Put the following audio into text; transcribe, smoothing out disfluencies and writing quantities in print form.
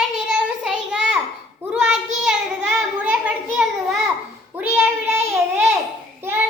நிறைவு செய்க. உருவாக்கி எழுதுக. முறைப்படுத்தி எழுதுக. உரிய விடை எது?